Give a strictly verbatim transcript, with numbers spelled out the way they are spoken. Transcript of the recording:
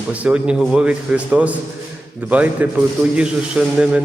Бо сьогодні говорить Христос: дбайте про ту їжу, що не мине.